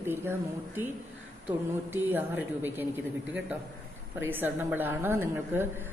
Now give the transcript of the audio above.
കിട്ടിയിരിക്കുന്നത് 196 രൂപയ്ക്ക് എനിക്കിത് കിട്ടി കേട്ടോ. റീസണബിളാണ്. നിങ്ങൾക്ക്.